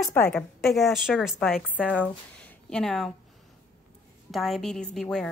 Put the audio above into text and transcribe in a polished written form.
Spike, a big ass sugar spike. So, you know, diabetes beware.